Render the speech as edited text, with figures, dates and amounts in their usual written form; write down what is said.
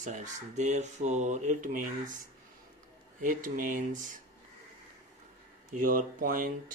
Sides. Therefore it means your point.